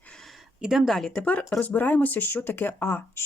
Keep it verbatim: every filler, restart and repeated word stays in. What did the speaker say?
Ідемо далі. Тепер розбираємося, що таке А.